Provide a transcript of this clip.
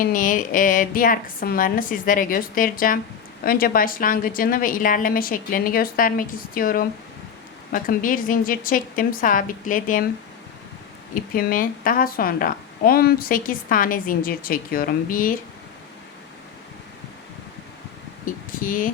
Diğer kısımlarını sizlere göstereceğim. Önce başlangıcını ve ilerleme şeklini göstermek istiyorum. Bakın bir zincir çektim, sabitledim ipimi. Daha sonra 18 tane zincir çekiyorum. 1 2.